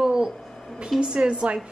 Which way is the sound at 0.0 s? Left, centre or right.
Centre.